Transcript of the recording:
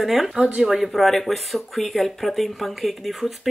Oggi voglio provare questo qui che è il Protein Pancake di Foodspring.